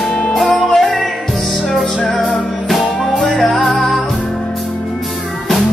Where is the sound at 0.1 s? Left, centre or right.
Left.